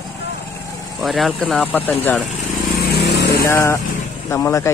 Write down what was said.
ഒരാൾക്ക് 45 ആണ്. പിന്നെ നമ്മളെ.